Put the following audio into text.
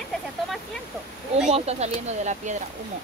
Se toma asiento. Humo está saliendo de la piedra, humo.